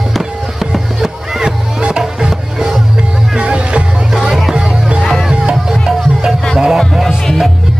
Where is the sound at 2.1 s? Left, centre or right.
Centre.